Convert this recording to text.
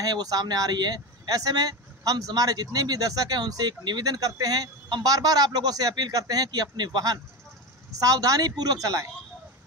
हैं वो सामने आ रही है। ऐसे में हम हमारे जितने भी दर्शक हैं उनसे एक निवेदन करते हैं, हम बार बार आप लोगों से अपील करते हैं कि अपने वाहन सावधानी पूर्वक चलाएं।